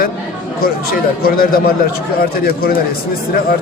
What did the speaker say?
Koroner damarlar çıkıyor. Arteria coronaria sinistra,